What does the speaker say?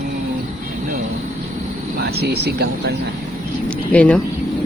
Ano, masisigang ka na. Ayun, no?